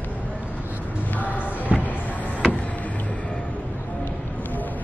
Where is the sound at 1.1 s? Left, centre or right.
Left.